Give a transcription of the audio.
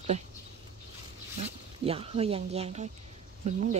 Rồi. Đó, vỏ hơi vàng vàng thôi. Mình muốn để.